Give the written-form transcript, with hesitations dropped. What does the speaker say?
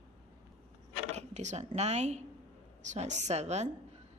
Okay, this one 9, this one 7.